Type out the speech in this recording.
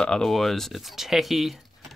Otherwise, it's tacky.